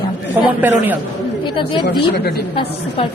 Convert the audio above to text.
Common peroneal. এটা দিয়ে deep super.